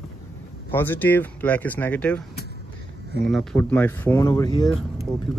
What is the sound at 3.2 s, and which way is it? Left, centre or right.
Speech, centre.